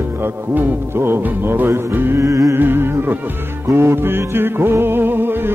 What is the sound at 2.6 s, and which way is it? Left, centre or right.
Music, right.